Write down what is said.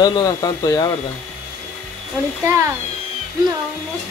No das tanto ya, ¿verdad? Ahorita no.